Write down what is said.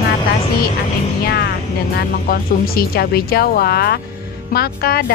Mengatasi anemia dengan mengkonsumsi cabai Jawa, maka